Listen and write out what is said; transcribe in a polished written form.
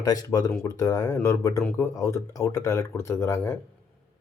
Attach bathroom கொடுத்துருக்காங்க. இன்னொரு பெட்ரூமுக்கு outer toilet கொடுத்துருக்குறாங்க.